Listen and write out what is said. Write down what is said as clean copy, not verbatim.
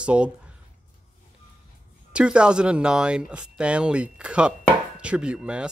Sold. 2009 Stanley Cup tribute mask.